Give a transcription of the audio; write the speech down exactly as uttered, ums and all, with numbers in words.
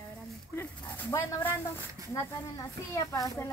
Bueno, Brandon, anda a traerme una silla para hacer.